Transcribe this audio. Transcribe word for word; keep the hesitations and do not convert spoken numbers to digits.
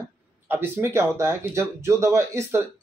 अब इसमें क्या होता है कि जब जो दवा इस तरह।